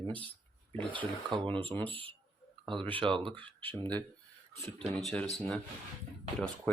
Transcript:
1 litrelik kavanozumuz, az bir şey aldık. Şimdi sütten içerisine biraz koy.